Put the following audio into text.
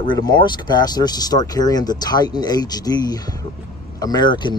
Rid of Mars capacitors to start carrying the TitanHD American